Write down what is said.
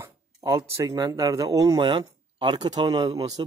Alt segmentlerde olmayan arka tavan arıtması.